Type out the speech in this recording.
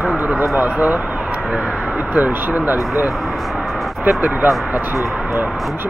청주로 넘어와서 이틀 쉬는 날인데 스태프들이랑 같이 점심.